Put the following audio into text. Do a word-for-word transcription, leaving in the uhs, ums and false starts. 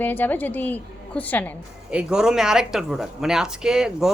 বেড়ে যাবে যদি খুচরা নেন। এই গরমে আরেকটা প্রোডাক্ট, মানে আজকে।